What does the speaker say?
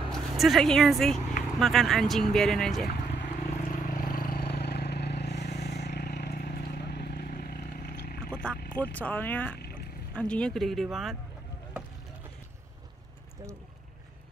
Itu lagi ngasih makan anjing, biarin aja. Aku takut soalnya anjingnya gede-gede banget. Tuh.